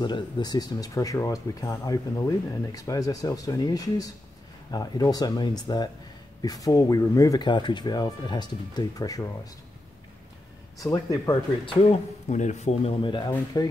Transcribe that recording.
That the system is pressurised, we can't open the lid and expose ourselves to any issues. It also means that before we remove a cartridge valve, it has to be depressurised. Select the appropriate tool. We need a 4mm Allen key.